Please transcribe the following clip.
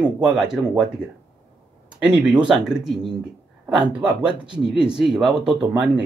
Ng'o kwagachire ng'o gwatigera? Enibo eyio osangereretie enyinge. Abanto babwate chinibo ense eye bagototomani ng'a.